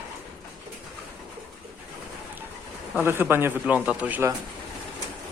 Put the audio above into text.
Ale chyba nie wygląda to źle.